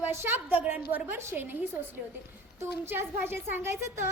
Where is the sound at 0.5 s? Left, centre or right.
Right.